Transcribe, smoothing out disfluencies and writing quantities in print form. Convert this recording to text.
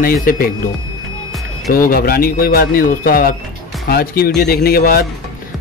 नहीं इसे फेंक दो। तो घबराने की कोई बात नहीं दोस्तों, आप आज की वीडियो देखने के बाद।